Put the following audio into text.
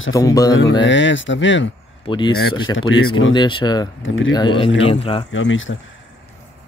Tombando, né? É, você tá vendo? Por isso, acho que é por isso que não deixa ninguém entrar. Realmente tá.